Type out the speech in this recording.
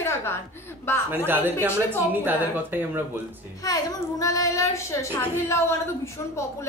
গান বা মানে যাদেরকে আমরা চিনি তাদের কথাই আমরা বলছি। হ্যাঁ, যেমন রুনা লায়লার সাধের লাউ গানটা তো ভীষণ পপুলার।